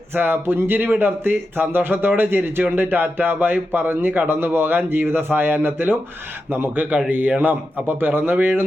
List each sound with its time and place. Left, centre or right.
0.1 s speech: right
7.1 s speech: right